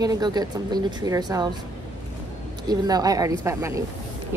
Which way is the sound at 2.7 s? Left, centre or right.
Centre.